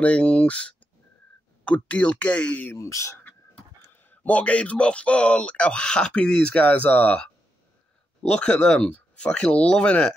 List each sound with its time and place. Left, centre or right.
0.0 s speech: left
2.8 s speech: left
4.1 s speech: left
6.5 s speech: left
8.2 s speech: centre